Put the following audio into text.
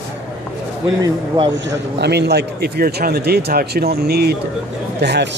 What do you mean, why would you have the I mean, like, if you're trying to detox, you don't need to have